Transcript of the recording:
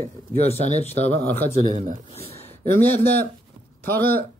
Görsənir kitabın arxa cildində. Ümumiyyətlə, Tağı.